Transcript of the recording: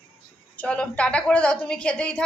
চলো টাটা করে দাও, তুমি খেতেই থাকো।